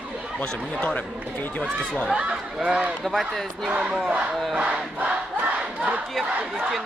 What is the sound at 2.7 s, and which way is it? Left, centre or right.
Speech, right.